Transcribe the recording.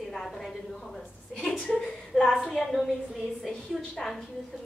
That, but I didn't know how else to say it. Lastly, and no means least, a huge thank you to